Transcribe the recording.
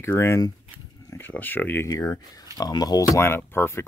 In. Actually, I'll show you here. The holes line up perfectly.